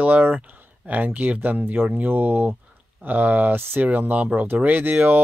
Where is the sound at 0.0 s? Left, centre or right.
Right.